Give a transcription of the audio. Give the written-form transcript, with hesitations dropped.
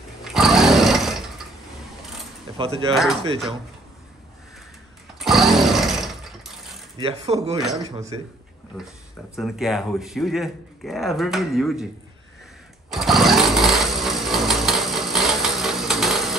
É falta de arroz e feijão. Já afogou já, bicho, você. Oxe, tá pensando que é Rothschild, é? Que é a Vermelhilde.